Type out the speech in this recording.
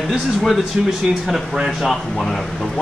And this is where the two machines kind of branch off from one another. The